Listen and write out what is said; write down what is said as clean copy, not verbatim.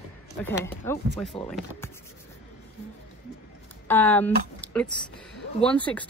Okay, oh, we're following. It's 1:16.